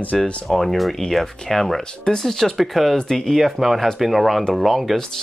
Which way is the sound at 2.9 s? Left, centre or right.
Centre.